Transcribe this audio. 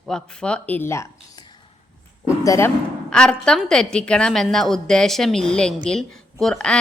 വഖഫോ ഇല്ല. ഉത്തരം: അർത്ഥം തെറ്റിക്കണമെന്ന ഉദ്ദേശമില്ലെങ്കിൽ.